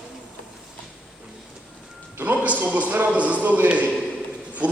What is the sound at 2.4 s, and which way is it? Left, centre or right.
A man's voice, right.